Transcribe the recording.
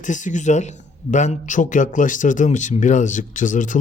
Kalitesi güzel. Ben çok yaklaştırdığım için birazcık cızırtılı.